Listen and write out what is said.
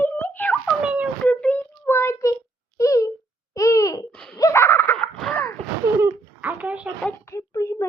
O benim köpeğim vardı. Arkadaşlar, ben tek başıma.